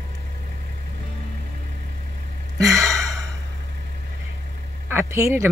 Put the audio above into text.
I painted a